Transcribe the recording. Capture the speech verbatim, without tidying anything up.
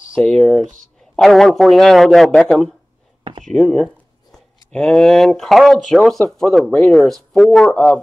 Sayers. Out of one forty-nine, Odell Beckham Junior And Karl Joseph for the Raiders, four of